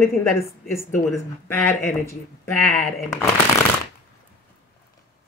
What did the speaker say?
Thing that is doing is bad energy, bad energy.